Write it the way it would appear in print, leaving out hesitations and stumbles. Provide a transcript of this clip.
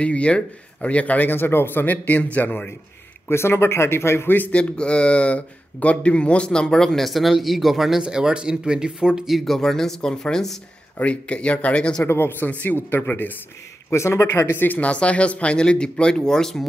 Year? আৰু ইয়াৰ correct এনচাৰটো option A, 10th January. Question number 35, which state got the most number of national e-governance awards in 24th e-governance conference? আৰু ইয়াৰ correct এনচাৰটো হ'ব option C, Uttar Pradesh. Question number 36, NASA has finally deployed world's